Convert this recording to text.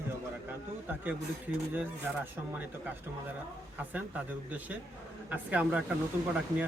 বারাকাতু। তাকিয়া boutique three পিসের যারা সম্মানিত কাস্টমার আছেন তাদের উদ্দেশ্যে আজকে আমরা একটা নতুন প্রোডাক্ট নিয়ে।